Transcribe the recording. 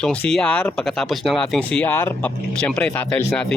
Itong CR, pagkatapos ng ating CR, syempre tatiles natin.